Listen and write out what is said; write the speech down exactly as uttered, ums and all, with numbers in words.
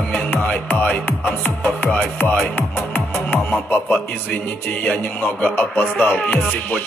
Ай, ай, I'm super hi-fi. Мама, папа, извините, я немного опоздал. Я сегодня.